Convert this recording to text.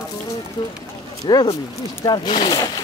Star.